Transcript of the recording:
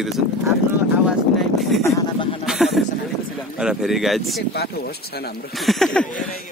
आफ्नो आवाज र फेरि गाइज बाटो होस्ट छन् हाम्रो।